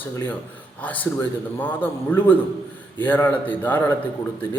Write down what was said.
ஆசீர்வதித்து இந்த மாதம் முழுவதும் ஏராளத்தை தாராளத்தை கொடுத்து.